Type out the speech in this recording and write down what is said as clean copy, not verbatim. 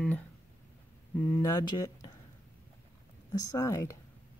Nudge it aside.